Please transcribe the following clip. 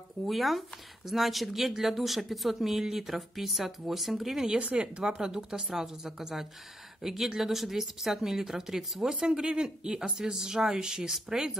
Маракуйя. Значит, гель для душа 500 мл 58 гривен, если два продукта сразу заказать. Гель для душа 250 мл 38 гривен и освежающий спрей.